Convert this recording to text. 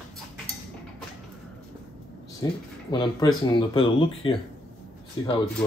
See, when I'm pressing on the pedal, look here. See how it's going.